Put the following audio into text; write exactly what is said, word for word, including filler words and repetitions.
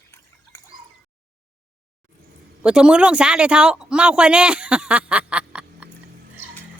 ปวดมือลงสาเลยเท้าเมาค่อยแน่